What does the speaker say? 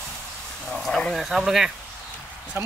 சாப்பிடுங்க சாப்பிடுங்க.